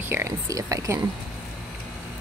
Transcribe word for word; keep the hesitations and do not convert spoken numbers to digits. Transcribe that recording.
Here and see if I can.